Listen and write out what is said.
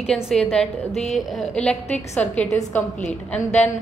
Can say that the electric circuit is complete, and then.